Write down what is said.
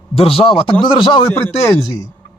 Держава, так до держави поліція не претензії.